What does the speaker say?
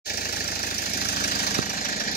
(no speech)